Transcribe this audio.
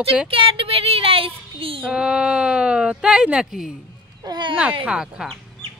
ক্যাডবেরির ice cream. ও তাই নাকি? না খা খা।